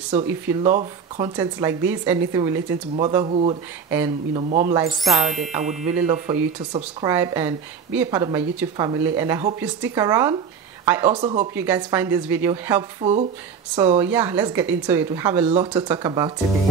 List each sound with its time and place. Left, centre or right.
0.5 s speech: centre
5.2 s music: right
6.1 s speech: centre